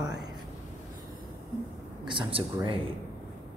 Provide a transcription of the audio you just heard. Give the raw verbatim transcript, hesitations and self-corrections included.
Because I'm so great.